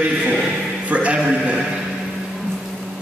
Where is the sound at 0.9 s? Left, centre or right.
Right.